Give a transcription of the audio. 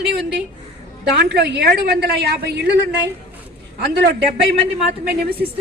ఉంది, దాంట్లో 750 ఇళ్లులున్నాయి. అందులో 70 మంది మాత్రమే నివసిస్తున్నారు.